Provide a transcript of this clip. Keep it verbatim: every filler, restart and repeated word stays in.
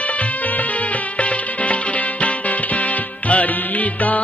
Farida.